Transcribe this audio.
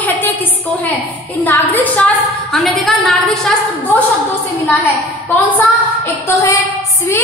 कहते किसको है? कि नागरिक शास्त्र, हमने देखा नागरिक शास्त्र दो शब्दों से मिला है, कौन सा? एक तो है स्वी।